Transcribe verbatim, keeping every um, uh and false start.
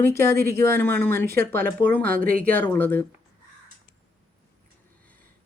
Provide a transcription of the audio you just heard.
ഓർമ്മിക്കാതിരിക്കുവാനുമാണ് മനുഷ്യർ പലപ്പോഴും ആഗ്രഹിക്കാറുള്ളത്.